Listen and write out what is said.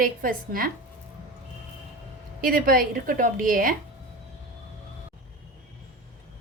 பிரேக்ஃபாஸ்ட்ங்க. இது இப்போ இருக்கட்டும் அப்படியே.